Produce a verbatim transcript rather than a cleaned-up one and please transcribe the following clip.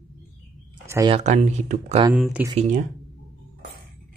Saya akan hidupkan T V-nya.